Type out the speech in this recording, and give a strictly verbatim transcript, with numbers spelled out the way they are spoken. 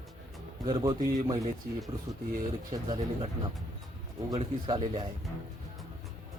गर्भवती महिलेची प्रसूती रिक्षात झालेली घटना उघडकीस आलेली आहे.